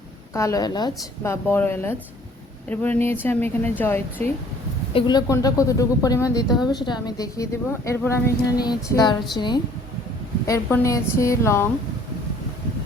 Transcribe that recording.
কালো এলাচ বা বড় এলাচ। এরপরে নিয়েছি আমি এখানে জয়ত্রী। এগুলো কোনটা কতটুকু পরিমাণ দিতে হবে সেটা আমি দেখিয়ে দেব। এরপর আমি এখানে নিয়েছি দারুচিনি, এরপর নিয়েছি লং।